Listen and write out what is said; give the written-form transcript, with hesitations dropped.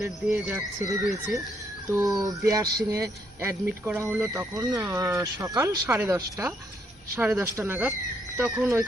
দিয়ে যাক ছেড়ে দিয়েছে। তো বিয়ারসিংয়ে অ্যাডমিট করা হলো তখন সকাল 10:30 নাগাদ। তখন ওই।